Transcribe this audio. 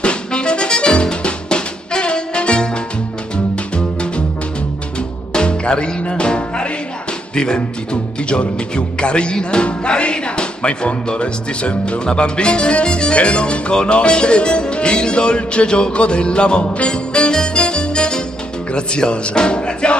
Carina, carina, diventi tutti i giorni più carina, carina, ma in fondo resti sempre una bambina che non conosce il dolce gioco dell'amore. Graziosa, graziosa.